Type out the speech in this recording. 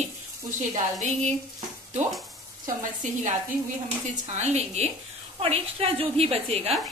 उसे डाल देंगे। तो चम्मच से हिलाते हुए हम इसे छान लेंगे और एक्स्ट्रा जो भी बचेगा।